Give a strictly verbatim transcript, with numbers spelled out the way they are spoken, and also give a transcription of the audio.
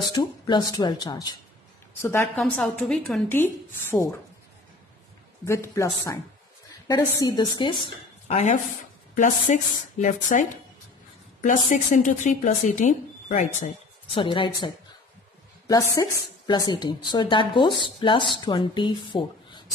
two plus twelve charge. So that comes out to be twenty-four with plus sign. Let us see this case. I have plus six left side, plus six into three plus eighteen right side, sorry, right side, plus six plus eighteen. So that goes plus twenty-four.